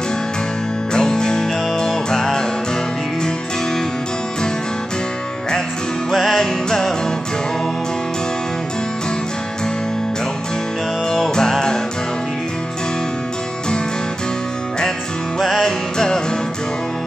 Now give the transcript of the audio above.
Don't you know I love you too? That's the way love goes. Don't you know I love you too? That's the way love goes.